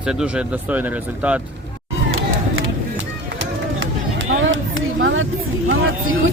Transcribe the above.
Це дуже достойний результат. Молодцы, молодцы, молодцы.